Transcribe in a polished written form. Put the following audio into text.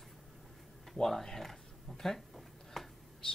what I have. Okay.